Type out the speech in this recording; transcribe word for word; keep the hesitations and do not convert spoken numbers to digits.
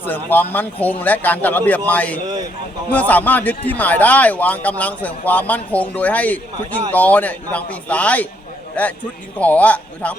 เสริมความมั่นคงและการจัดระเบียบใหม่ เมื่อสามารถยึดที่หมายได้วางกำลังเสริมความมั่นคง โดยให้ชุดยิงกอเนี่ยอยู่ทางปีกซ้าย และชุดยิงขออะอยู่ทาง